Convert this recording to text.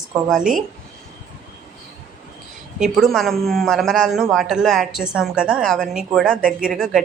చేసుకోవాలి. ఇప్పుడు మనం మరమరాలను వాటర్లో యాడ్ చేసాం కదా, అవన్నీ కూడా దగ్గరగా.